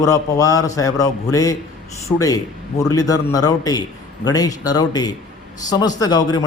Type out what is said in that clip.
Pawar, Sahebrao Ghule Sude, Muralidhar Naravate, Ganesh Naravate, समस्त गावकरी.